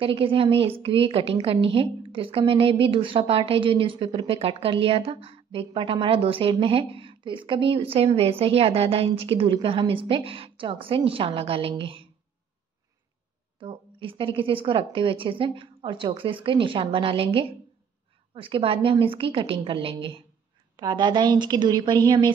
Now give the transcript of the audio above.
तरीके से हमें इसकी भी कटिंग करनी है। तो इसका मैंने भी दूसरा पार्ट है जो न्यूज़पेपर पे कट कर लिया था, बैक पार्ट हमारा दो साइड में है। तो इसका भी सेम वैसे ही आधा आधा इंच की दूरी पर हम इस पर चौक से निशान लगा लेंगे। तो इस तरीके से इसको रखते हुए अच्छे से और चौक से इसके निशान बना लेंगे। उसके बाद में हम इसकी कटिंग कर लेंगे। तो आधा आधा इंच की दूरी पर ही हमें।